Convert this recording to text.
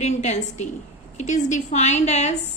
Intensity. It is defined as